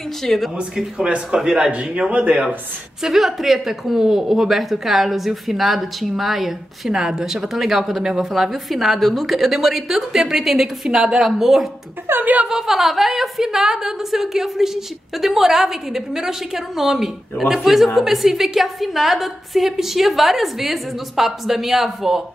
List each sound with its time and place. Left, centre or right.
0.2 s a woman's voice: centre
0.6 s speech: centre
1.7 s a man's voice: right
3.0 s a woman's voice: centre
6.9 s a woman's voice: centre
12.1 s a woman's voice: right
12.4 s a woman's voice: centre